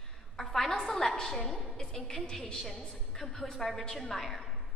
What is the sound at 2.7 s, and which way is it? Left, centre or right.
A woman's voice, centre.